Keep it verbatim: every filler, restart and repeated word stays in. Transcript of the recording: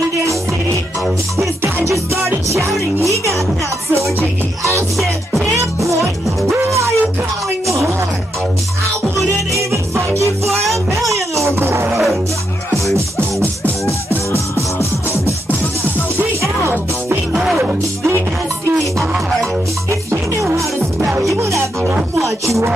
Damn city. This guy just started shouting, he got not so jiggy. I said, damn boy, who are you calling a whore? I wouldn't even fuck you for a million or more. The L, the O, the S E R. If you knew how to spell, you would have known what you are.